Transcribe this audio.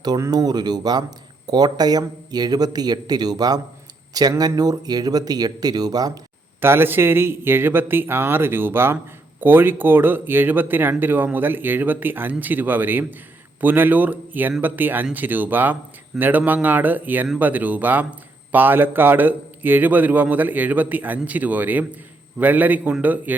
90 രൂപ, കോട്ടയം 78 രൂപ, ചെങ്ങന്നൂർ 78 രൂപ, തലശ്ശേരി 76 രൂപ, കോഴിക്കോട് 72 രൂപ മുതൽ 75 രൂപ വരെയും, പുനലൂർ 85 രൂപ, നെടുമങ്ങാട് 80 രൂപ, പാലക്കാട് 70 രൂപ മുതൽ 75 രൂപ വരെയും, വെള്ളരിക്കുണ്ട്.